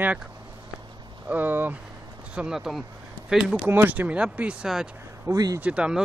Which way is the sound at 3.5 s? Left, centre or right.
Right.